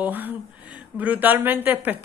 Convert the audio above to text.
Brutalmente espectacular.